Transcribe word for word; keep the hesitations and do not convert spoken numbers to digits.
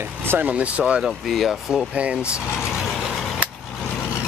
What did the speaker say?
Same on this side of the uh, floor pans.